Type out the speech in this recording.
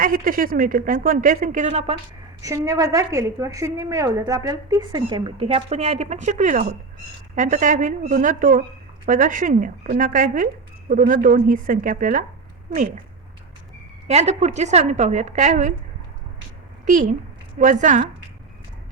ही तशीच मिळतील, कारण कोणत्याही संख्येतून आपण शून्य वजा केले किंवा शून्य मिळवलं तर आपल्याला तीच संख्या मिळते. हे आपण याआधी पण शिकलेलो आहोत. त्यानंतर काय होईल? ऋण 2 वजा 0, पुन्हा काय होईल? ऋण 2 ही संख्या आपल्याला मिळेल. यानंतर पुढची सारणी पाहूयात. काय होईल? 3 वजा.